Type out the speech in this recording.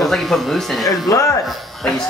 It's like you put mousse in it. There's blood. Like you.